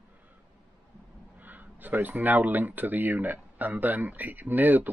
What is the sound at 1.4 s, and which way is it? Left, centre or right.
Speech, right.